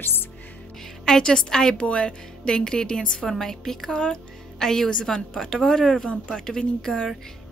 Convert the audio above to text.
I just eyeball the ingredients for my pickle. I use 1 part water, 1 part vinegar.